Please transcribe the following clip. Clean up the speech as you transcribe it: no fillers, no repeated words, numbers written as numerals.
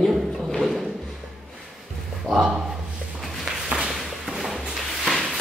Estamos de vuelta. Ah.